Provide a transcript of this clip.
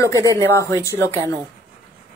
লোকেদের নেওয়া হয়েছিল কেন?